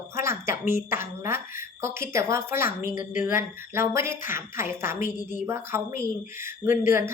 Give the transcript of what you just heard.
ฝรั่งจะมีตังค์นะ ก็คิดแต่ว่าฝรั่งมีเงินเดือน เราไม่ได้ถามไถ่สามีดีๆ ว่าเขามีเงินเดือน